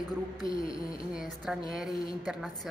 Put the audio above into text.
Gruppi stranieri internazionali.